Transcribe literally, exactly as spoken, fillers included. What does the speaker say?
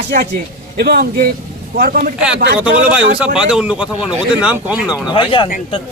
পাশে আছে এবং যে কর কমিটি একটা কথা বলো ভাই, ওইসব বাদে অন্য কথা বলো, ওদের নাম কম নাও না ভাই। ভাইজান।